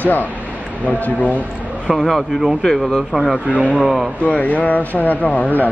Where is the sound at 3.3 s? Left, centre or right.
Right.